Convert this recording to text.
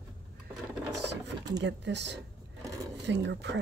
Let's see if we can get this finger press.